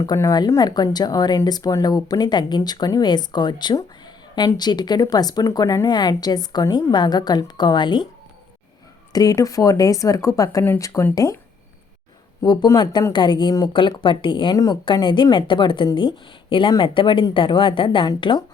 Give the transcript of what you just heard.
అనుకున్న వాళ్ళు మరి కొంచెం ఓ 2 స్పూన్ల ఉప్పుని తగ్గించుకొని వేసుకోవచ్చు. అండ్ చిటికెడు పసుపును కూడాను యాడ్ చేసుకొని బాగా కలుపుకోవాలి. 3 to 4 days వరకు పక్కన ఉంచుకుంటే ఉప్పు మొత్తం కరిగి ముక్కలకు పట్టి అండ్ ముక్క అనేది మెత్తబడుతుంది. ఇలా మెత్తబడిన తర్వాత దాంట్లో